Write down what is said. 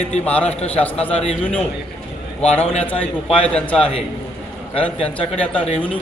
ती महाराष्ट्र शासनाचा रेव्हेन्यू वाढवण्याचा एक उपाय त्यांचा आहे, कारण त्यांच्याकडे आता रेव्हेन्यू.